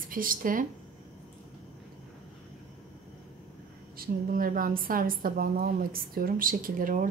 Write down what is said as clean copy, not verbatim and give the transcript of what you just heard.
Pişti. Şimdi bunları ben bir servis tabağına almak istiyorum. Şekilleri orada.